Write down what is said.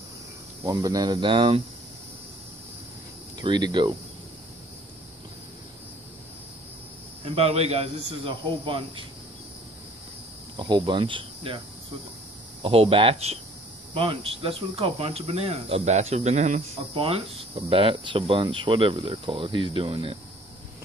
One banana down, 3 to go. And by the way, guys, this is a whole bunch. A whole bunch? Yeah. A whole batch? Bunch. That's what it's called, bunch of bananas. A batch of bananas? A bunch? A batch, a bunch, whatever they're called. He's doing it.